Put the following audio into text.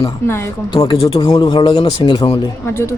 না। না, এরকম। তোমাকে যৌথ ফ্যামিলি ভালো লাগে না সিঙ্গেল ফ্যামিলি? আমার যৌথ।